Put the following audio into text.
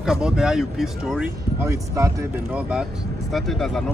About the IUP story, how it started and all that. It started as an